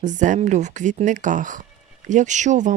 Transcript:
землю в квітниках. Якщо вам